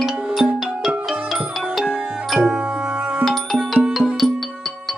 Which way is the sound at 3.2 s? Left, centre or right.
Centre.